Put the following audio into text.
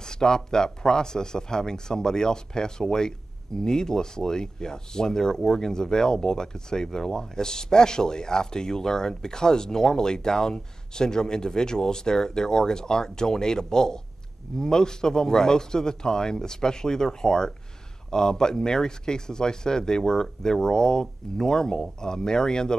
Stop that process of having somebody else pass away needlessly when there are organs available that could save their life. Especially after you learned, because normally Down syndrome individuals, their organs aren't donatable. Most of them, most of the time, especially their heart. But in Mary's case, as I said, they were all normal. Mary ended